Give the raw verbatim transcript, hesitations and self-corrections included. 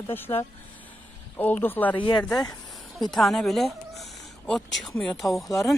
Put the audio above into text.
Arkadaşlar, oldukları yerde bir tane bile ot çıkmıyor tavukların.